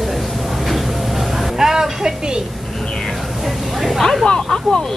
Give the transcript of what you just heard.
Oh, could be. I won't.